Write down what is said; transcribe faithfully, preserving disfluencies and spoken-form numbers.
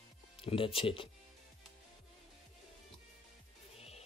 And that's it.